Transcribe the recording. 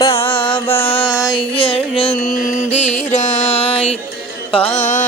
பாவாய் எழுந்திராய்.